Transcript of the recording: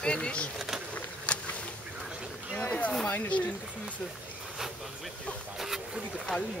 Fertig. Ja, das sind meine Stinkefüße. So wie gefallen.